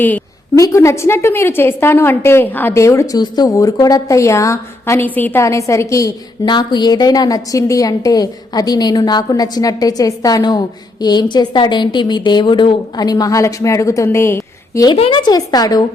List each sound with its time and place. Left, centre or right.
0.5 s a woman's voice: left
2.7 s a woman's voice: left
3.2 s a woman's voice: left
3.5 s a woman's voice: left
4.9 s a woman's voice: left
5.4 s a woman's voice: left
6.4 s a woman's voice: left
11.0 s a woman's voice: left
14.8 s a woman's voice: left